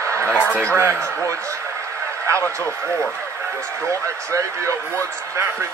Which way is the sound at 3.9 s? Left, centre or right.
Right.